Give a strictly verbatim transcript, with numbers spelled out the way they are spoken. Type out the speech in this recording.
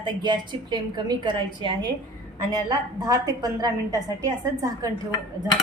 आता गॅसची फ्लेम कमी करायची आहे आणि याला दहा ते पंधरा मिनिटासाठी असं झाकण ठेवून.